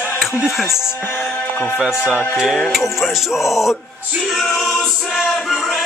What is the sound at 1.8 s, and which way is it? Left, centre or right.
Speech, centre.